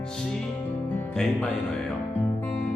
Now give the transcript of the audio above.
C, A 마이너예요.